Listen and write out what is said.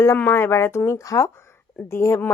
বললাম মা এবারে তুমি খাও। দিয়ে।